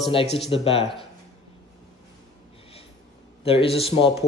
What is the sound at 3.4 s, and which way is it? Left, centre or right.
Speech, left.